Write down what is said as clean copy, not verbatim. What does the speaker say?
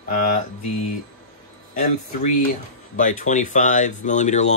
The M3 by 25 millimeter long.